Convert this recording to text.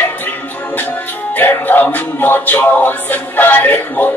Đem ấm no cho dân ta hết một.